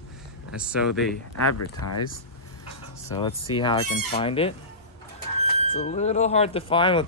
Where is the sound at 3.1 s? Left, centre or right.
Centre.